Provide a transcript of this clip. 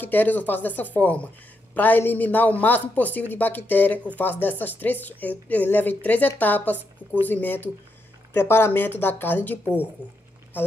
Bactérias eu faço dessa forma. Para eliminar o máximo possível de bactérias, eu faço dessas três, eu levo em três etapas o cozimento, preparamento da carne de porco.